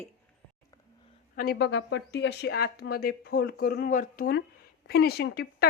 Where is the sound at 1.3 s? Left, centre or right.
Left.